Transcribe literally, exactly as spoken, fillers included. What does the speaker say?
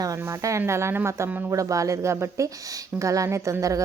అనమాట. అండ్ అలానే మా తమ్ముని కూడా బాగాలేదు కాబట్టి ఇంకా అలానే తొందరగా.